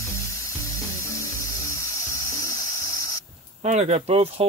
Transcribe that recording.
Alright, I got both